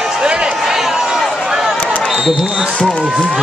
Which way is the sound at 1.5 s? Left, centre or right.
Centre.